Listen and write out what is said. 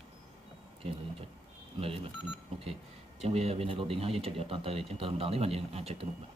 OK ឥឡូវយើងចុចនៅបាទ OK អញ្ចឹងវានៅ loading ហើយយើងចុចអត់ទៅអញ្ចឹងទៅម្ដងនេះបាទយើងអាចចុចទៅមុខបាទ។